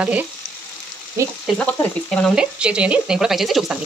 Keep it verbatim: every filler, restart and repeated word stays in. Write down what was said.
అలాగే మీకు తెలిసిన కొత్త రెసిపీస్ ఏమైనా ఉంటే షేర్ చేయండి, నేను కూడా ట్రై చేసి చూపిస్తాను.